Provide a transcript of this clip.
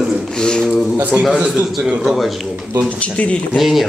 По нагляду за цими провадженнями. Четыре или пять? Ні, ні.